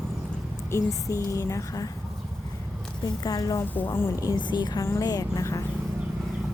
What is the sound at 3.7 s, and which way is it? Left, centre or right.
Speech, left.